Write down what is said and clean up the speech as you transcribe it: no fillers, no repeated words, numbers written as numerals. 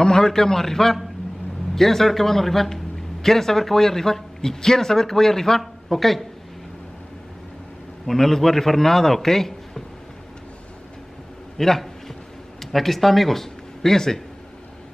Vamos a ver qué vamos a rifar. ¿Quieren saber qué van a rifar? ¿Quieren saber qué voy a rifar? ¿Y quieren saber qué voy a rifar? Ok. Bueno, no les voy a rifar nada, ¿ok? Mira, aquí está, amigos. Fíjense.